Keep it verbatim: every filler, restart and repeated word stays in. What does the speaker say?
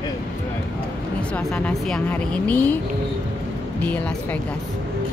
Ini suasana siang hari ini di Las Vegas.